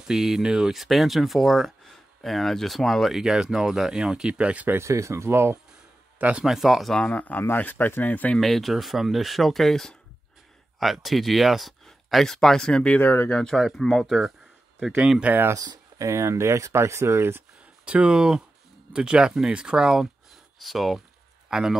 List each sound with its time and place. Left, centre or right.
0.0 s speech: centre
4.7 s speech: right
6.1 s speech: right
6.4 s speech: centre
7.1 s speech: left
8.4 s speech: centre
13.0 s speech: left
13.3 s speech: centre
15.5 s speech: right
16.1 s speech: right
17.8 s speech: centre